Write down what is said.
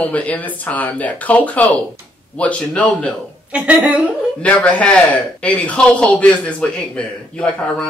Moment in this time that Coco, what you know, never had any ho-ho business with Inkman. You like how I rhyme?